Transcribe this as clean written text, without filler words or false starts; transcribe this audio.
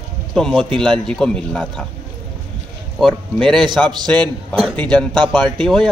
तो मोतीलाल जी को मिलना था। और मेरे हिसाब से भारतीय जनता पार्टी हो या